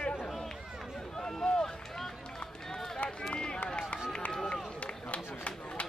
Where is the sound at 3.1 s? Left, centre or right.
Left.